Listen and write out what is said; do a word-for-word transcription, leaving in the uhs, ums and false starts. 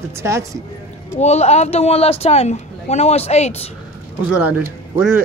The taxi. Well, I have the one last time when I was eight. What's going on, dude? When